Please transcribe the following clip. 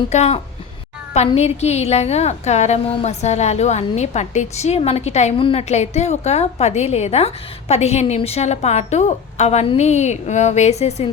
ఇంకా పన్నీర్కి ఇలాగా కారము మసాలాలు అన్నీ పట్టించి మనకి టైం ఉన్నట్లయితే ఒక 10 లేదా 15 నిమిషాల పాటు అవన్నీ వేసేసిన.